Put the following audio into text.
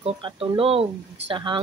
Ko katulog sa.